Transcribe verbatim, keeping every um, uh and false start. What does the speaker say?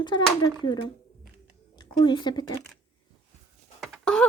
Tarağı bırakıyorum. Koyun sepete. Aha.